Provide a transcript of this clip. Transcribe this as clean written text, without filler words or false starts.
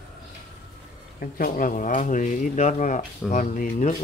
Cái chậu là của nó hơi ít đất bác ạ. Còn thì nước.